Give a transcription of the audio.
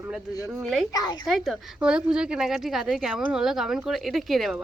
আমরা দুজন মিলেই, তাই তো? তোমাদের পুজোর কেনাকাটি কাদের কেমন হলো কমেন্ট করে। এটা কে রে বাবা?